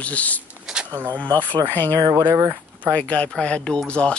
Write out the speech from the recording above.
This, I don't know, muffler hanger or whatever. Probably guy probably had dual exhaust.